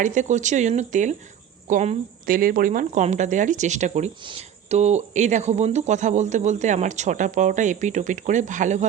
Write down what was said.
বাড়িতে করছি ওই জন্য তেল কম, তেলের পরিমাণ কমটা দেওয়ারই চেষ্টা করি। তো এই দেখো বন্ধু, কথা বলতে বলতে আমার 6টা পরোটা এপিট ওপিট করে ভালোভাবে।